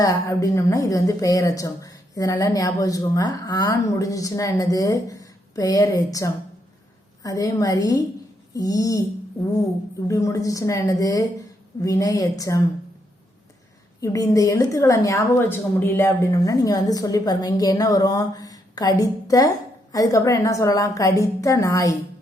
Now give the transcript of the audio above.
அப்படின்னோம்னா இது வந்து பெயரெச்சம். இதனால ஞாபகம் வச்சுக்கோங்க. ஆண் முடிஞ்சிச்சுன்னா என்னது? பெயர் எச்சம். அதே மாதிரி ஈ உ இப்படி முடிஞ்சிச்சுன்னா என்னது? வினை எச்சம். இப்படி இந்த எழுத்துக்களை ஞாபகம் வச்சுக்க முடியல அப்படின்னோம்னா நீங்கள் வந்து சொல்லி பாருங்க. இங்கே என்ன வரும்? கடித்த, அதுக்கப்புறம் என்ன சொல்லலாம்? கடித்த நாய்.